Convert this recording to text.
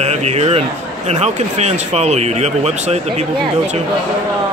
To have you here, and how can fans follow you? Do you have a website that people can go to? They can go to.